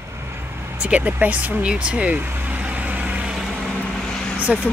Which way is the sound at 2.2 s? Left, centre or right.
Right.